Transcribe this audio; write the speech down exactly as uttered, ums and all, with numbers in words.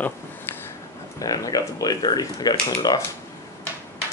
And I got the blade dirty. I gotta clean it off.